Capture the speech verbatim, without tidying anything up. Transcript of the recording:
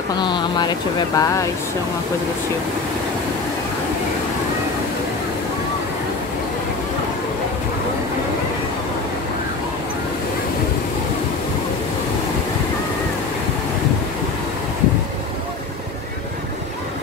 Quando a maré estiver baixa, uma coisa do tipo.